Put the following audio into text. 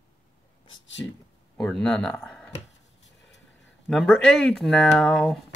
Shichi or nana. Number 8 now.